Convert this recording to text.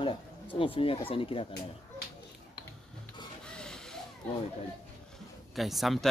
So nfunire akasanikira akalala. Wawe kali. Guys, sometimes.